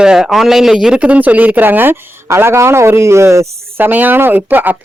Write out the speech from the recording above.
ஆன்லைன்ல இருக்குதுன்னு சொல்லியிருக்கிறாங்க. அழகான ஒரு செமையான இப்போ.